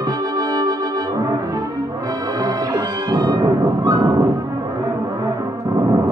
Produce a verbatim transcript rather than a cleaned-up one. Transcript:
(no speech)